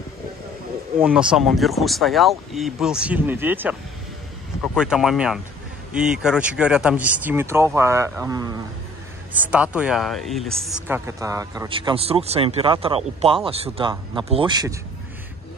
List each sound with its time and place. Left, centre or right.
0.9 s speech: centre
4.7 s speech: centre